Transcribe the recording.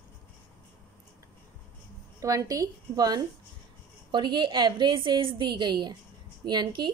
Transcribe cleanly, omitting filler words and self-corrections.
21 और ये average as the गई है, यानी कि।